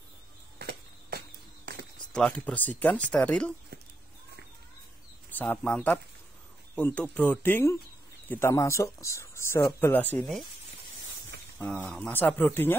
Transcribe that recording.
Setelah dibersihkan, steril, sangat mantap. Untuk brooding kita masuk sebelah sini. Nah, masa broodingnya